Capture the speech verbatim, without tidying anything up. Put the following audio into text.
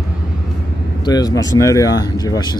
To jest maszyneria, gdzie właśnie